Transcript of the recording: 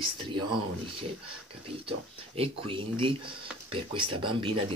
Istrioniche, capito? E quindi per questa bambina.